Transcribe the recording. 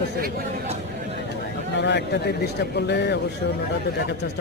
আপনারা একটাতে ডিস্টার্ব করলে অবশ্যই অন্যটাতে দেখার চেষ্টা।